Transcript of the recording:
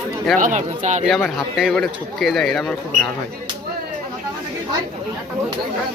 এরা আবার half time করে ছোপ খেয়ে যায়, এরা আমার খুব রাগ হয়।